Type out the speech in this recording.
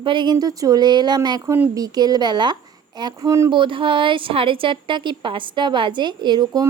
এবারে কিন্তু চলে এলাম এখন বিকেলবেলা। এখন বোধহয় 4:30 কি 5টা বাজে এরকম।